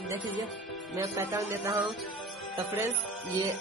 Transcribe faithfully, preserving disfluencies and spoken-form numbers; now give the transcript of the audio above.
देख लीजिए, मैं पैटर्न देता हूँ। तो फ्रेंड्स ये।